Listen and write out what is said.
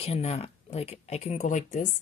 cannot. Like, I can go like this.